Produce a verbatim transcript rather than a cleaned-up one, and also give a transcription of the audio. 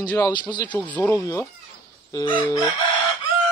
Zincire alışması çok zor oluyor. Ee,